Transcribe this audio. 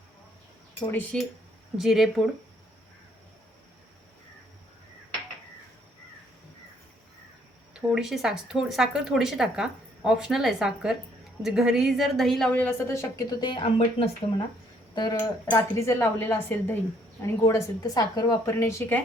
थोडीशी जिरेपूड, थोडीशी साखर थोडीशी टाका, ऑप्शनल आहे साखर. घरी जर दही लावलेलं असतं तर शक्यतो ते आंबट नसतं म्हणा, तर रात्री जर लावलेलं असेल दही आणि गोड असेल तर साखर वापरण्याची काय.